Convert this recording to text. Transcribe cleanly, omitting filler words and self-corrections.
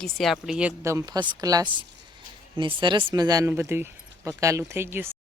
છે આપણી એકદમ ફર્સ્ટ ક્લાસ ને સરસ મજાનું બધું બકાલું થઈ ગયું.